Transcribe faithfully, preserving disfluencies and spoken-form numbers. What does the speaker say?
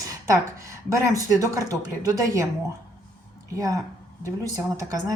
Так, беремо сюди до картоплі, додаємо. Я дивлюся, вона така, знаєте,